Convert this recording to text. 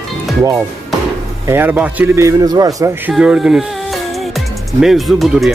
Wow. Eğer bahçeli bir eviniz varsa şu gördüğünüz mevzu budur yani.